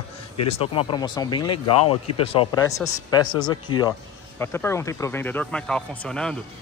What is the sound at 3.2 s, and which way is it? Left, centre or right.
Speech, left.